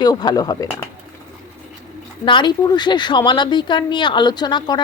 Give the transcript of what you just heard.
ভালো হবে না। নারী পুরুষের সমানাধিকার নিয়ে আলোচনা করা।